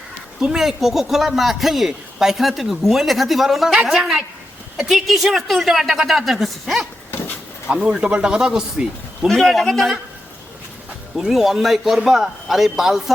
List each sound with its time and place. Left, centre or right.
0.3 s a man's voice: centre
7.1 s a sound: left
7.7 s speech: centre
9.2 s a man's voice: centre
11.2 s a man's voice: centre